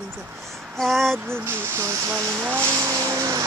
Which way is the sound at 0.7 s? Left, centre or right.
Centre.